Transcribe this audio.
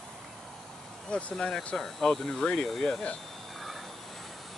Oh, it's the 9XR. Oh, the new radio, yes. Yeah.